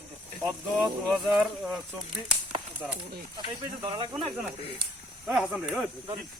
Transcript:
অদ্য 2024। এই পেজে ধরা লাগবে না একজন। হাসান ভাই, ওই।